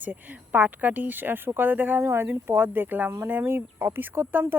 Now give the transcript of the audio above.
পাটকাঠি শুকাতে দেখা আমি অনেকদিন পর দেখলাম, মানে আমি অফিস করতাম তো।